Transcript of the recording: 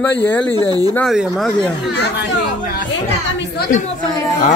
Nayeli, de ahí nadie más ya. Esta camisota.